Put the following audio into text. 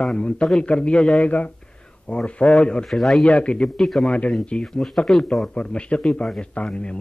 मुंतकिल कर दिया जाएगा और फ़ौज और फ़िज़ाइया के deputy commander in chief मुस्तकिल तौर पर मशरक़ी पाकिस्तान में।